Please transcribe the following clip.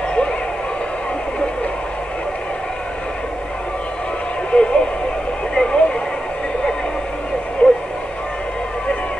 We go long, we go long, and we kick it back out.